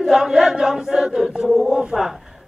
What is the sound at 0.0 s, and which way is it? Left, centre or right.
Chant, centre.